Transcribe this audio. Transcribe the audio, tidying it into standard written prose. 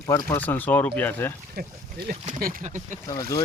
પર પર્સન 100 રૂપિયા છે. તમે જોઈ.